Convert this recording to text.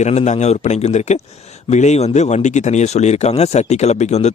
இரண்டும் தாங்க விற்பனைக்கு வந்திருக்கு. விலை வந்து வண்டிக்கு தனியாக சொல்லியிருக்காங்க. சட்டி கலப்பைக்கு வந்து.